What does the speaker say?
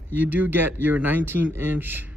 You do get your 19-inch